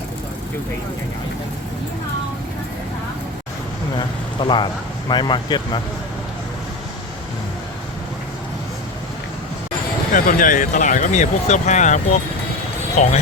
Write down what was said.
นะตลาด night market นะ เนี่ยส่วนใหญ่ตลาดก็มีพวกเสื้อผ้าพวก ของ